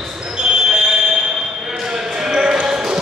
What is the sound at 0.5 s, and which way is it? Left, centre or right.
Fire alarm, centre.